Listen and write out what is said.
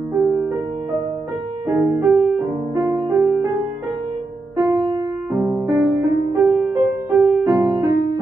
(no speech)